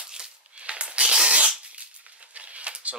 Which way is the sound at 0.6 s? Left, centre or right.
Right.